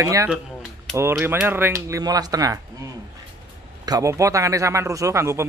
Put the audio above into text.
Ringnya, oh, rimanya ring 15,5. Gak apa-apa tangannya sampean rusuh kanggo.